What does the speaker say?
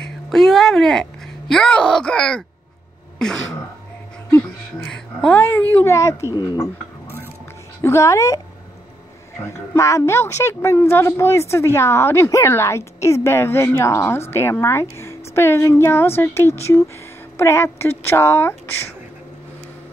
What are you laughing at? You're a hooker! Why are you laughing? You got it? My milkshake brings all the boys to the yard, and they're like, it's better than yours. Damn right. It's better than yours. I teach you, but I have to charge.